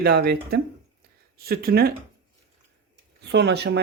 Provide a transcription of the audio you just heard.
İlave ettim. Sütünü son aşamaya.